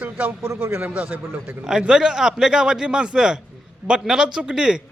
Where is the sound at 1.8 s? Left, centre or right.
Centre.